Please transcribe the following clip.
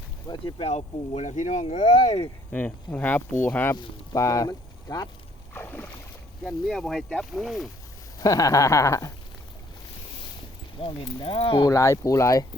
ว่าสิไปเอาปูแหละพี่น้องเอ้ย นี่หาปูหาปลา มันกัด ยันเมียบ่ให้จับมือ บ่เล่นเด้อ ปูหลาย ปูหลาย